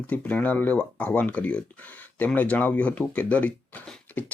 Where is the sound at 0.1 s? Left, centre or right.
Centre.